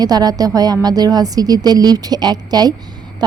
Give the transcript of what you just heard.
দাঁড়াতে হয়। আমাদের ভার্সিটিতে লিফট একটাই।